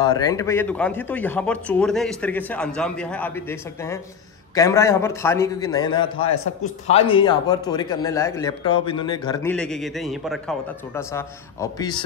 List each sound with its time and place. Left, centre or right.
0.0 s a man's voice: centre
6.3 s a man's voice: left
6.9 s a man's voice: centre